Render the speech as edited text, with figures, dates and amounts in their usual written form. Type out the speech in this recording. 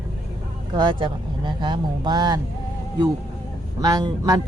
ก็จะเห็นไหมคะ หมู่บ้านอยู่มัน